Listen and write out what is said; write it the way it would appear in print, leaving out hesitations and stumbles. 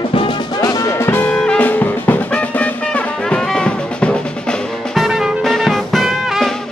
Grazie.